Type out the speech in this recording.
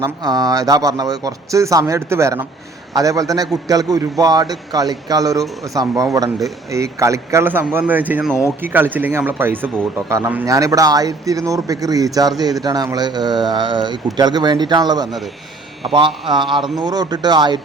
ഇതാ പറഞ്ഞത്, കുറച്ച് സമയമെടുത്ത് വരണം. അതേപോലെ തന്നെ കുട്ടികൾക്ക് ഒരുപാട് കളിക്കാനുള്ളൊരു സംഭവം ഇവിടെ ഉണ്ട്. ഈ കളിക്കാനുള്ള സംഭവം എന്താ വെച്ച് കഴിഞ്ഞാൽ നോക്കി കളിച്ചില്ലെങ്കിൽ നമ്മളെ പൈസ പോകും കേട്ടോ. കാരണം ഞാനിവിടെ 1200 റുപ്യക്ക് റീചാർജ് ചെയ്തിട്ടാണ് നമ്മൾ ഈ കുട്ടികൾക്ക് വേണ്ടിയിട്ടാണല്ലോ വന്നത്. അപ്പോൾ 600 തൊട്ടിട്ട്